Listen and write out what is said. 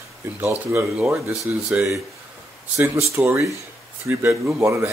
In Dolton, Illinois. This is a single story, 3-bedroom, 1.5